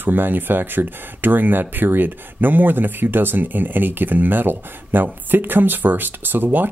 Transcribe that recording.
Were manufactured during that period, no more than a few dozen in any given metal. Now, fit comes first, so the watch